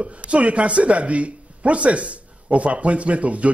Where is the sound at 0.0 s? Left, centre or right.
Right.